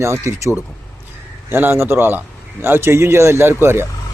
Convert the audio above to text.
ഞാൻ തിരിച്ചു കൊടുക്കും. ഞാൻ അങ്ങനത്തെ ഒരാളാണ്. ഞാൻ ചെയ്യും ചെയ്താൽ എല്ലാവർക്കും അറിയാം.